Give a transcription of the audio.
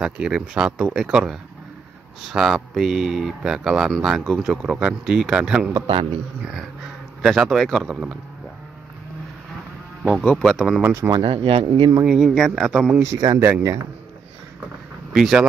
Kita kirim satu ekor ya, sapi bakalan tanggung jogrokan di kandang petani ya. Ada satu ekor teman-teman. Monggo buat teman-teman semuanya yang ingin menginginkan atau mengisi kandangnya bisa.